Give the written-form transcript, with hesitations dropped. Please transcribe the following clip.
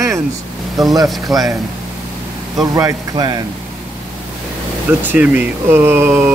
The left clan, the right clan, the Timmy. Oh.